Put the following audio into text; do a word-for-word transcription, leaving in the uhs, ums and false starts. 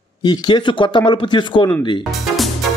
ఈ కేసు కొత్త మలుపు తీసుకోనుంది.